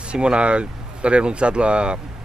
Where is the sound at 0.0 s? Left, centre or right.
Right.